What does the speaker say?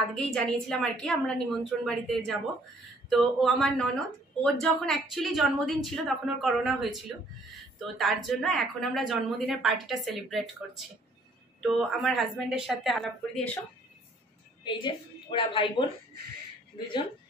আগেই জানিয়েছিলাম আর কি, আমরা নিমন্ত্রণ বাড়িতে যাব। তো ও আমার ননদ, ওর যখন অ্যাকচুয়ালি জন্মদিন ছিল তখন ওর করোনা হয়েছিল, তো তার জন্য এখন আমরা জন্মদিনের পার্টিটা সেলিব্রেট করছি। তো আমার হাজব্যান্ডের সাথে আলাপ করে দিয়ে এসো। এই যে ওরা ভাই বোন দুজন।